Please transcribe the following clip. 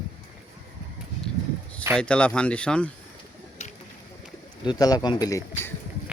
ছয়তলা foundation, দুতলা complete.